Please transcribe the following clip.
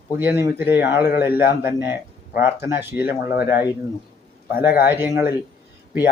പുതിയ നിയമത്തിലെ ആളുകളെല്ലാം തന്നെ പ്രാർത്ഥനാശീലമുള്ളവരായിരുന്നു. പല കാര്യങ്ങളിൽ.